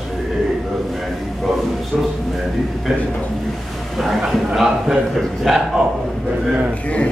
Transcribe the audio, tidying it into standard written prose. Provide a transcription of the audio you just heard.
Say, hey, look, man, these brothers and sisters, man, they depending on me. I cannot let them down.